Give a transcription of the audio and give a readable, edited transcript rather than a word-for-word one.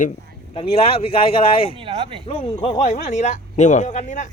ทางนี้ละ พี่ไก่ก็ได้ นี่แหละครับนี่ ลงค่อยๆ มานี่ละ นี่บ่ เดียวกันนี่ละ